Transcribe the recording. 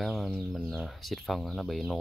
Mình xịt phân nó bị nổi.